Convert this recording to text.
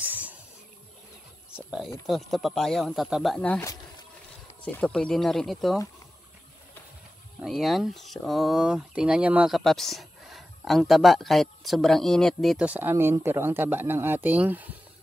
So ito papaya, ang tataba na. So ito pwede na rin ito. Ayan. So tingnan niyo mga kapaps, ang taba kahit sobrang init dito sa amin, pero ang taba ng ating